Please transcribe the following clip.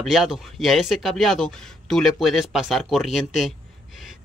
Cableado, y a ese cableado tú le puedes pasar corriente.